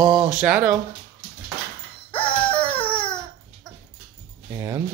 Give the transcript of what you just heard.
Oh, Shadow. And